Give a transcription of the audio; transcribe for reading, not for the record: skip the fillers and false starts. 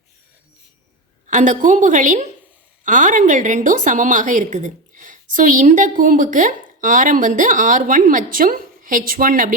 அந்த கூம்புகளின் ஆரங்கள் ரெண்டும் சமமாக இருக்குது. ஸோ இந்த கூம்புக்கு ஆரம் வந்து R1 மற்றும் H1 அப்படி.